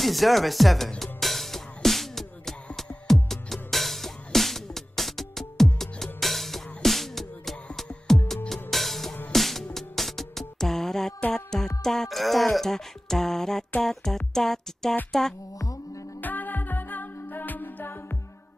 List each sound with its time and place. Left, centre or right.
0.0 s music: centre
11.8 s speech: centre
15.6 s music: left
16.2 s music: left